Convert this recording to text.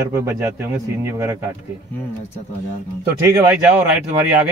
रुपये बच जाते होंगे सीएनजी वगैरह काट के। अच्छा तो 1000 तो ठीक है भाई, जाओ, राइड तुम्हारी आ गई।